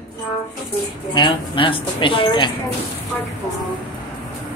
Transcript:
Nástupiště. Ja, nástupiště.